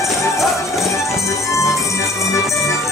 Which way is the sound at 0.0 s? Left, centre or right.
Centre.